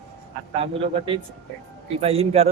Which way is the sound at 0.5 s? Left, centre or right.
Centre.